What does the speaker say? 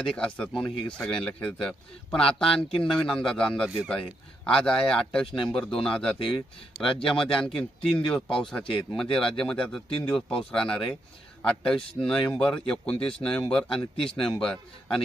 अधिक असतात, म्हणून ही सगळ्यांनी लक्षात येतं. पण आता आणखी नवीन अंदाज देत आहे. आज आहे 28 नोव्हेंबर 2023. राज्यामध्ये आणखी 3 दिवस पावसाचे आहेत, म्हणजे राज्यामध्ये आता 3 दिवस पाऊस राहणार आहे. 28 नोव्हेंबर, 29 नोव्हेंबर आणि 30 नोव्हेंबर. आणि